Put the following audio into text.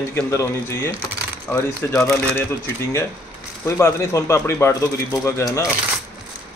के अंदर होनी चाहिए। अगर इससे ज़्यादा ले रहे हैं तो चीटिंग है। कोई बात नहीं, सोन पापड़ी बांट दो गरीबों का कहना।